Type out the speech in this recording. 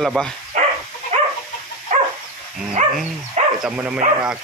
Laba. Kita mo naman yung aking